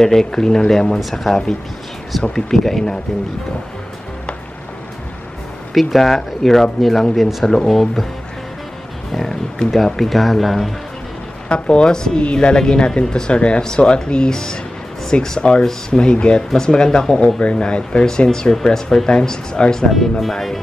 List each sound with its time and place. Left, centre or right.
0.0 s speech: centre
5.8 s speech: centre
7.4 s speech: centre
9.1 s speech: centre
11.4 s a woman's voice: left
19.9 s speech: centre